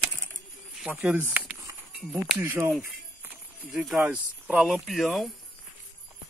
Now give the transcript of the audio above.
Com aqueles botijão de gás para lampião.